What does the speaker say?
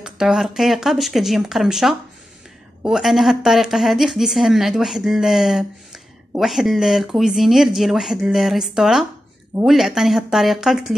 قطعوها رقيقه باش كتجي مقرمشه. وأنا هاد الطريقة هذه خديتها من عند واحد ال cuisinier ديال واحد ال restaurant، هو اللي عطاني هاد الطريقة. قلت.